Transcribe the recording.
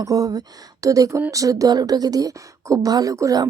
হবে। তো দেখুন, সেদ্ধ আলুটাকে দিয়ে খুব ভালো করে।